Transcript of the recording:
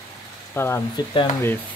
But I'm feed them with